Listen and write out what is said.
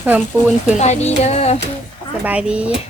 เพิ่มปูนขึ้น สบายดีเด้อ สบายดี.